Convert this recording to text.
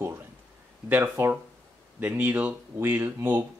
Current. Therefore, the needle will move.